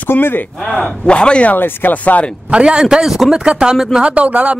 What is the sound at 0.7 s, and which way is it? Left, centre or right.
Speech, centre.